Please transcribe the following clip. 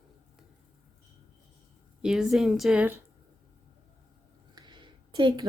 Bir zincir. Tekrar.